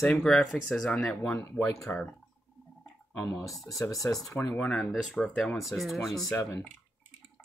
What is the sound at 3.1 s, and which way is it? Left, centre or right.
Speech, left.